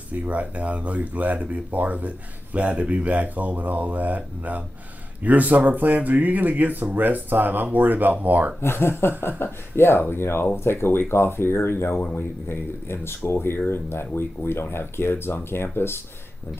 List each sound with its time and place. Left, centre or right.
0.1 s speech: right
8.5 s speech: left